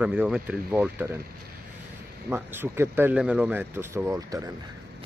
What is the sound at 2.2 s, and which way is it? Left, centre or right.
Speech, centre.